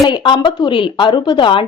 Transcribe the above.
சென்னை அம்பத்தூரில் 60 ஆண்டு.